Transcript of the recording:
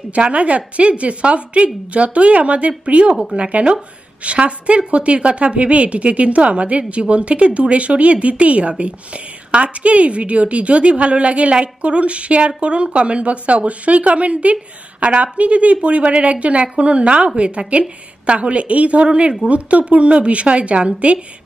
জানা যাচ্ছে যে সফট ড্রিঙ্ক যতই আমাদের প্রিয় হোক না কেন, স্বাস্থ্যের ক্ষতির কথা ভেবে এটিকে কিন্তু আমাদের জীবন থেকে দূরে সরিয়ে দিতেই হবে। আজকের এই ভিডিওটি যদি ভালো লাগে লাইক করুন, শেয়ার করুন, কমেন্ট বক্সে অবশ্যই কমেন্ট দিন। আর আপনি যদি এই পরিবারের একজন এখনও না হয়ে থাকেন তাহলে এই ধরনের গুরুত্বপূর্ণ বিষয় জানতে